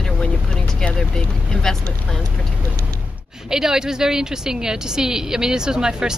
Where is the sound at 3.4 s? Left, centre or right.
Centre.